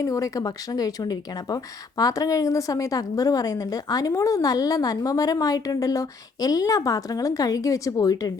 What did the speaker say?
നൂറയൊക്കെ ഭക്ഷണം കഴിച്ചുകൊണ്ടിരിക്കുകയാണ്. അപ്പോൾ പാത്രം കഴുകുന്ന സമയത്ത് അക്ബർ പറയുന്നുണ്ട്, അനുമോള് നല്ല നന്മമരമായിട്ടുണ്ടല്ലോ, എല്ലാ പാത്രങ്ങളും കഴുകി വെച്ച് പോയിട്ടുണ്ട്.